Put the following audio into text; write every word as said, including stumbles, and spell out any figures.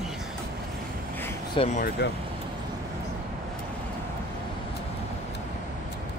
Seven more to go.